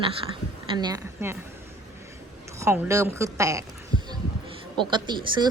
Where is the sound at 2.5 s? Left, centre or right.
Centre.